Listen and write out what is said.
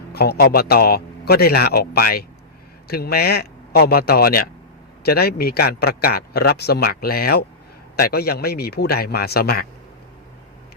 ของอบต.ก็ได้ลาออกไป ถึงแม้อบต.เนี่ย จะได้มีการประกาศรับสมัครแล้ว แต่ก็ยังไม่มีผู้ใดมาสมัคร